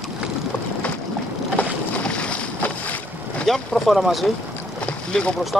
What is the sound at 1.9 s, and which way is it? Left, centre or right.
Boat, left.